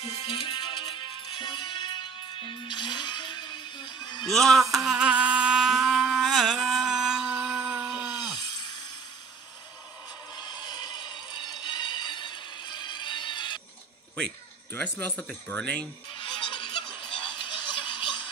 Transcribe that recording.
Wait, do I smell something burning?